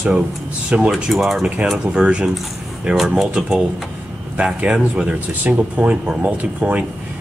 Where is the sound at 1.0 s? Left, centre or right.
Centre.